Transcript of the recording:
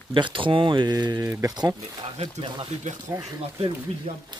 Bertrand et Bertrand. Mais arrête de m'appeler Bertrand, je m'appelle William.